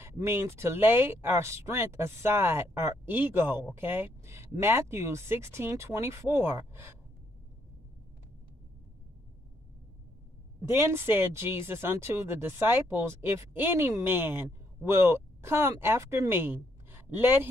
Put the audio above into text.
Means to lay our strength aside, our ego, okay? Matthew 16:24. Then said Jesus unto the disciples, if any man will come after me, let